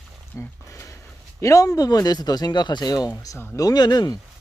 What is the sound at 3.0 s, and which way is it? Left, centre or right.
Speech, left.